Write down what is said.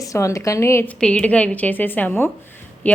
So అందుకని స్పీడ్గా ఇవి చేసేసాము.